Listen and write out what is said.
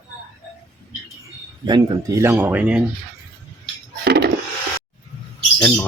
Yan, konti lang, okay na yan. Yan, mga